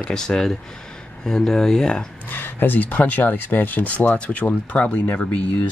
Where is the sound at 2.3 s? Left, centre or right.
Left.